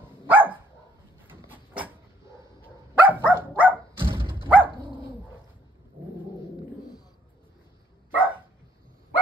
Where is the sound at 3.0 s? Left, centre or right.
Centre.